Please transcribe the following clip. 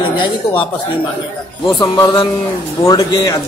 लग जाएगी तो वापस नहीं मांगेगा। गो संवर्धन बोर्ड के।